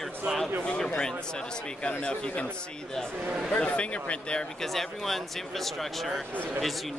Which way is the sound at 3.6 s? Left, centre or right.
Left.